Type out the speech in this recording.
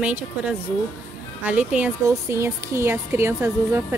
A cor azul. Ali tem as bolsinhas que as crianças usam.